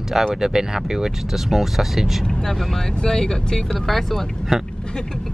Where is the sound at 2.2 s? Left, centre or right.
Centre.